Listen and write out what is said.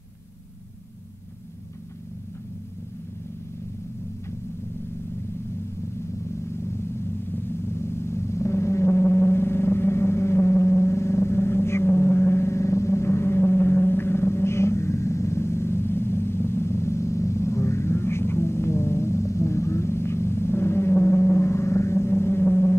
It's green and it can see. I used to walk with it every night.